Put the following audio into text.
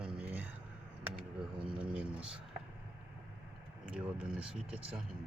І на двигун на мінус. Діоди не світяться.